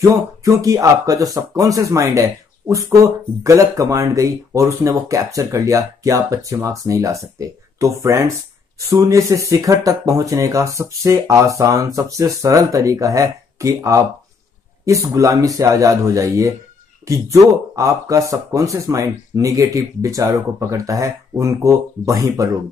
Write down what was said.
क्यों? क्योंकि आपका जो सबकॉन्शियस माइंड है उसको गलत कमांड गई और उसने वो कैप्चर कर लिया कि आप अच्छे मार्क्स नहीं ला सकते। तो फ्रेंड्स, शून्य से शिखर तक पहुंचने का सबसे आसान, सबसे सरल तरीका है कि आप इस गुलामी से आजाद हो जाइए कि जो आपका subconscious mind negative विचारों को पकड़ता है उनको वहीं पर रोक।